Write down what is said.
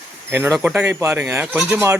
என்னோட கொட்டகை பாருங்க, கொஞ்சம்.